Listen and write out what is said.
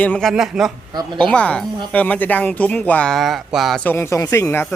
เหมือนกันนะเนาะ ครับ ผมว่า มันจะดังทุ้มกว่าทรงซิ่งนะ